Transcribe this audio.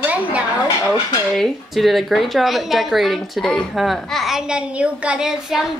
Window. Okay. You did a great job at decorating today, huh? And then you got some